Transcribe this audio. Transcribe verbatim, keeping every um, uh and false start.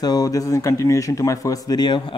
So this is in continuation to my first video.